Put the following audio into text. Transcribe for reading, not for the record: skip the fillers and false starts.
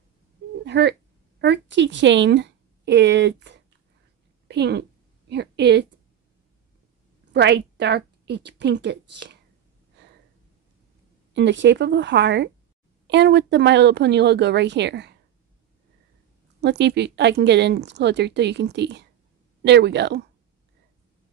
Her keychain is pink, is bright, dark, pinkish, in the shape of a heart, and with the My Little Pony logo right here. Let's see if I can get in closer so you can see. There we go.